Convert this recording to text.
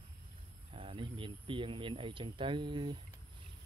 នេះមានពីងមានអីចឹងទៅ។